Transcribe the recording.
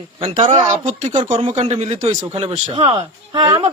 মানে তারা আপত্তিকর কর্মকাণ্ডে মিলিত হয়েছে ওখানে বসে। হ্যাঁ হ্যাঁ, আমার।